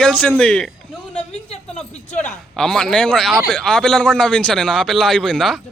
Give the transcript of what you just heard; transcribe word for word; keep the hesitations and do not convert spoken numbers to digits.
గెలిచింది. నువ్వు నవ్వించేస్తున్నావు పిచ్చోడా. అమ్మ, నేను కూడా ఆ పి- ఆ పిల్లని కూడా నవ్వించాను నేను. ఆ పిల్ల ఆగిపోయిందా?